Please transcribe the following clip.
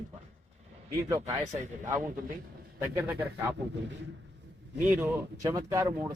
దీంట్లో కాయ సైజు లావు ఉంటుంది, దగ్గర దగ్గర కాపు ఉంటుంది. మీరు చమత్కారం 3.